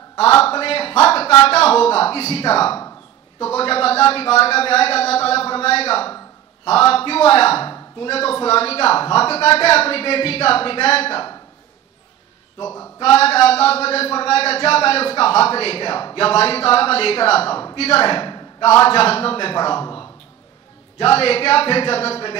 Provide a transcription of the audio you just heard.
आपने हक काटा होगा इसी तरह, तो वो जब अल्लाह की बारगाह में आएगा, अल्लाह ताला फरमाएगा हाँ क्यों आया है, तूने तो फलानी का हक काटा है, अपनी बेटी का, अपनी बहन का। तो कहा अल्लाह फरमाएगा जा पहले उसका हक लेके आ, या बारी ताला मैं लेकर आता हूँ, किधर है? कहा जहन्नम में पड़ा हुआ, जा लेके आ फिर जन्नत में।